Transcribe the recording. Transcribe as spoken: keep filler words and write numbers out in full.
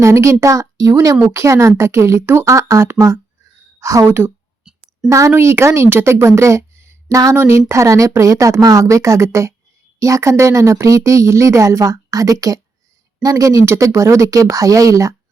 ನನಗಿಂತ ಇವನೇ ಮುಖ್ಯನಾ ಅಂತ ಕೇಳಿತ್ತು ಆ ಆತ್ಮ. ಹೌದು, ನಾನು ಈಗ ನಿನ್ ಜೊತೆಗೆ ಬಂದ್ರೆ ನಾನು ನಿನ್ ಥರಾನೇ ಪ್ರೇತಾತ್ಮ ಆಗ್ಬೇಕಾಗತ್ತೆ. ಯಾಕಂದ್ರೆ ನನ್ನ ಪ್ರೀತಿ ಇಲ್ಲಿದೆ ಅಲ್ವಾ, ಅದಕ್ಕೆ ನನಗೆ ನಿನ್ ಜೊತೆಗೆ ಬರೋದಕ್ಕೆ ಭಯ ಇಲ್ಲ.